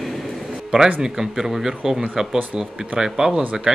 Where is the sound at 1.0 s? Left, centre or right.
Centre.